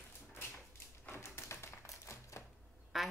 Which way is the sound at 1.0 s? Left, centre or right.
Left.